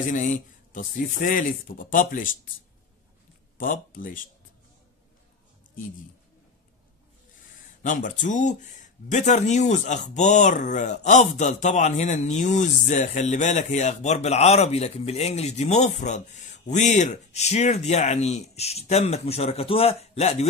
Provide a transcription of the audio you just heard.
هنا إيه؟ تصريف ثالث، تبقى published، published ed. Number 2، better news، اخبار أفضل. طبعا هنا ال news خلي بالك هي اخبار بالعربي، لكن بال English دي مفرد. Were shared يعني تمت مشاركتها، لا دي.